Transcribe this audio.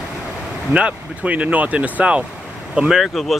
Not between the North and the South. America was